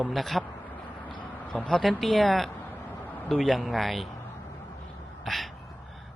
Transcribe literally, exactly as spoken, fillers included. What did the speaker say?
มนะครับ ของเผาแทนเตี้ย ดูยังไง อ่ะ